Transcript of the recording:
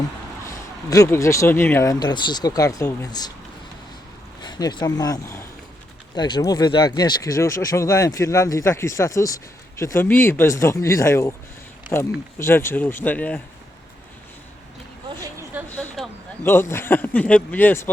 Grubych zresztą nie miałem, teraz wszystko kartą, więc niech tam ma. No. Także mówię do Agnieszki, że już osiągnąłem w Finlandii taki status, że to mi bezdomni dają tam rzeczy różne, nie? Czyli gorzej niż bezdomny. No, nie, mnie.